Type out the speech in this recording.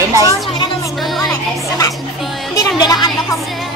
Đến đây. Người ta đưa mình đũa này các bạn không biết đang đứa nào ăn nó không.